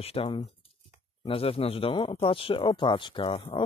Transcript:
Tam na zewnątrz domu, patrzę, opaczka. O,